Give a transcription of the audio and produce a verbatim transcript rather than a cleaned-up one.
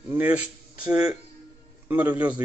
Neste maravilhoso.